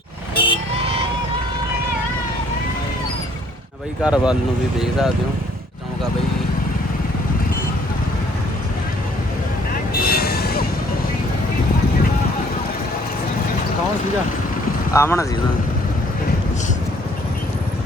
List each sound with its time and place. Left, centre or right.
0.3 s vehicle: centre
4.0 s speech: centre
10.0 s vehicle: left
14.9 s speech: centre